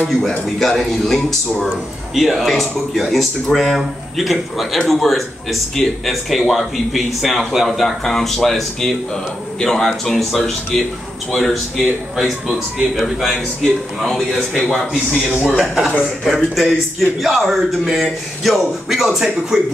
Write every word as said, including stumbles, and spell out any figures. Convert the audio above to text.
You at? We got any links or yeah, uh, Facebook, your Instagram? You can, like, everywhere is, is Skypp, S K Y P P, SoundCloud dot com slash Skypp. Uh, get on iTunes, search Skypp, Twitter, Skypp, Facebook, Skypp, everything is Skypp. I'm the only S K Y P P in the world. Everything Skypp. Y'all heard the man. Yo, we gonna take a quick